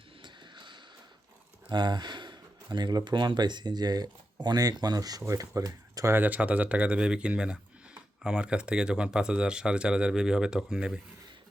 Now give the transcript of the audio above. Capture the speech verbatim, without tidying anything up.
আমি এগুলো প্রমাণ পাইছি যে অনেক মানুষ ওয়েট করে, ছয় হাজার সাত হাজার টাকাতে বেবি কিনবে না, আমার কাছ থেকে যখন পাঁচ হাজার সাড়ে চার হাজার বেবি হবে তখন নেবে।